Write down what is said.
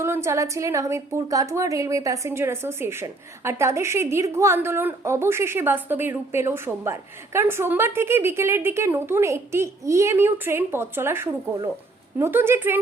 আন্দোলন চালাচ্ছিলেন Ahmedpur Katwa railway passenger association. আর তাদের সেই দীর্ঘ আন্দোলন অবশেষে বাস্তবে রূপ পেল সোমবার। কারণ সোমবার থেকে বিকেলের দিকে নতুন একটি ইএমইউ ট্রেন পথ চলা শুরু করলো। নতুন যে ট্রেন